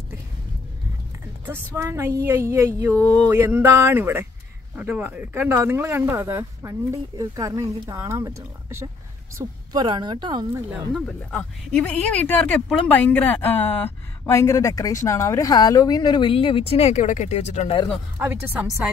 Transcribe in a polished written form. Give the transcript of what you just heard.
This one, അയ്യോ എന്താണ് ഇവിടെ അവിടെ കണ്ടോ? നിങ്ങൾ കണ്ടോ? അത് വണ്ടി കാരണം എനിക്ക് കാണാൻ പറ്റില്ല, പക്ഷെ സൂപ്പറാണ് കേട്ടോ. ഒന്നുമില്ല, ഒന്നുമില്ല. ഈ വീട്ടുകാർക്ക് എപ്പോഴും ഭയങ്കര ഭയങ്കര ഡെക്കറേഷൻ ആണ്. അവർ ഹാലോവീൻ ഒരു വലിയ വിച്ചിനെയൊക്കെ ഇവിടെ കെട്ടി വെച്ചിട്ടുണ്ടായിരുന്നു. ആ വിച്ച്.